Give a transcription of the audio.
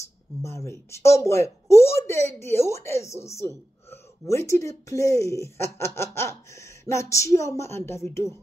Marriage. Oh boy, who dey there? Who dey so so? Wait till they play. Now Chioma and Davido.